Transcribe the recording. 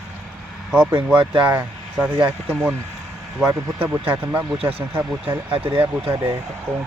ขอเปล่งวาจาสาธยายพุทธมนต์ ถวายเป็นพุทธบูชา ธรรมบูชา สังฆบูชา และอาจาริยบูชาแด่องค์